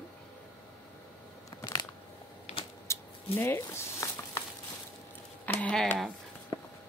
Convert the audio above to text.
Next, I have